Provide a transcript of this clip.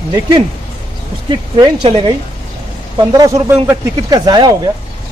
लेकिन उसकी ट्रेन चले गई, 1500 रुपये उनका टिकट का ज़ाया हो गया।